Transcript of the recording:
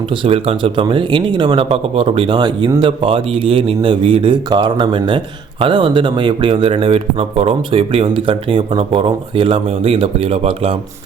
To civil concept Tamil. இன்றைக்கி நம்ம என்ன பார்க்க போகிறோம் அப்படின்னா, இந்த பாதியிலேயே நின்ன வீடு காரணம் என்ன, அதை வந்து நம்ம எப்படி வந்து ரெனோவேட் பண்ண போகிறோம், ஸோ எப்படி வந்து கண்டினியூ பண்ண போகிறோம், அது எல்லாமே வந்து இந்த பதிவில் பார்க்கலாம்.